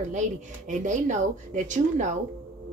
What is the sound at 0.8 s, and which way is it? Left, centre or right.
A woman's voice, right.